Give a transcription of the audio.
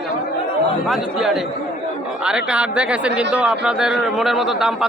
আরেকটা হাট দেখাইছেন, কিন্তু আপনাদের মনের মতো দাম।